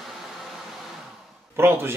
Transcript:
Pronto,